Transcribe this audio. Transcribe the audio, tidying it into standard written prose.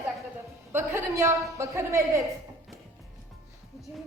Sakladı. Bakarım ya, bakarım elbet. Bu Cemil.